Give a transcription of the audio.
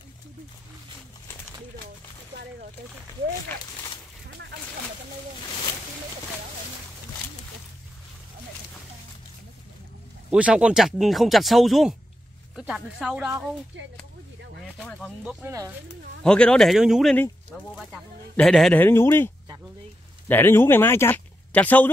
Đi rồi, đi qua đây rồi, cây ghê vậy. Sáng nay âm thầm ở trong đây luôn. Ui sao con chặt không chặt sâu xuống? Có chặt được sâu đâu. Nè, chỗ này còn búp nữa nè. Thôi cái đó để cho nó nhú lên đi. Ba vô ba chặt luôn đi. Để nó nhú đi. Chặt luôn đi. Để nó nhú ngày mai chặt. Chặt sâu xuống.